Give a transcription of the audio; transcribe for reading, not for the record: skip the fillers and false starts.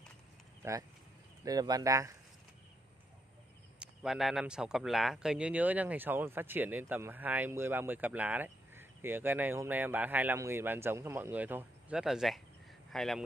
Đấy, đây là Vanda. Vanda 5-6 cặp lá, cây nhớ nhớ nhá, ngày sau phát triển lên tầm 20-30 cặp lá đấy. Thì cây này hôm nay em bán 25.000, bán giống cho mọi người thôi, rất là rẻ, 25.